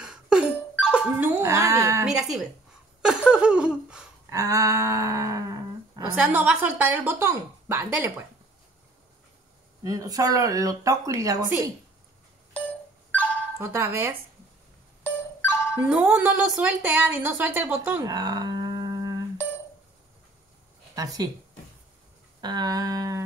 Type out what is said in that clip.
No, Adi. Mira, así ve. Ah. O sea, no va a soltar el botón. Va, dele pues. No, solo lo toco y le hago así. Otra vez. No, no lo suelte, Adi. No suelte el botón. Ah. Así. Ah.